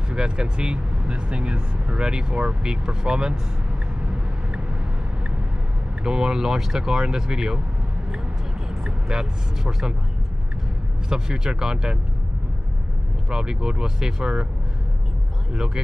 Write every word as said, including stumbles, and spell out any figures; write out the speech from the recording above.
If you guys can see, this thing is ready for peak performance. Don't want to launch the car in this video. That's for some some future content. We'll probably go to a safer location.